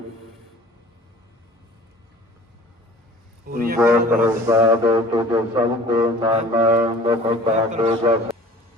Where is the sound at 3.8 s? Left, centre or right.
Centre.